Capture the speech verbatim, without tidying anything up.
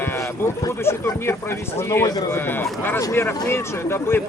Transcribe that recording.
Бу- Будущий турнир провести э, на размерах меньше, дабы.